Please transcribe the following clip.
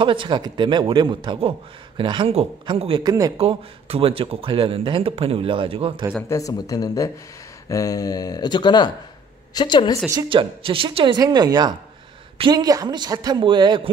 섭외차 갔기 때문에 오래 못하고 그냥 한 곡, 한 곡에 끝냈고 두 번째 곡 하려는데 핸드폰이 울려가지고 더 이상 댄스 못했는데 어쨌거나 실전을 했어요. 실전. 제 실전이 생명이야. 비행기 아무리 잘 타면 뭐해.